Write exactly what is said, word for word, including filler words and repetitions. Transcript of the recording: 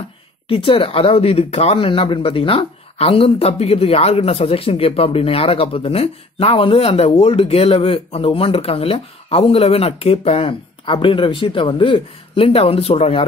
Teacher, அதாவது இதுக்கு காரணம் என்ன அப்படின்னு பார்த்தீங்கன்னா, அங்கிருந்து தப்பிக்கிறதுக்கு யாருக்கு நான் சஜஷன் கேட்பேன் அப்படின்னு, யாரை காப்பாத்துன்னு நான் வந்து அந்த ஓல்டு கேர்லவே, அந்த உமன் இருக்காங்க இல்லையா, அவங்களவே நான் கேட்பேன் அப்படின்ற விஷயத்த வந்து லிண்டா வந்து சொல்றாங்க. யார்?